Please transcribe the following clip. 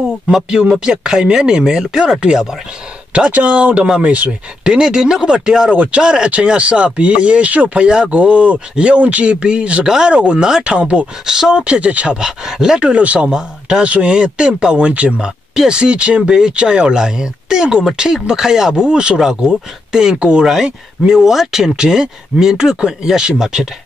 မပြိုမပျက်ခိုင်မြဲနေမယ်လို့ပြောတာတွေ့ရပါတယ်။ဒါကြောင့်ဓမ္မမိတ်ဆွေဒီနေ့ဒီနှုတ်ကပတ်တရားတော်ကိုကြားတဲ့အချိန်ကစပြီးယေရှုဖခင်ကိုယုံကြည်ပြီးစကားတော်ကိုနားထောင်ဖို့ဆုံးဖြတ်ချက်ချပါလက်တွေ့လုပ်ဆောင်ပါ။ဒါဆိုရင်သင့်ပတ်ဝန်းကျင်မှာပျက်စီးခြင်းဘေးကျရောက်လာရင်သင့်ကိုမထိမခိုက်ရဘူးဆိုတာကိုသင်ကိုယ်တိုင်မျက်ဝါးထင်ထင်မြင်တွေ့ခွင့်ရရှိမှာဖြစ်တယ်။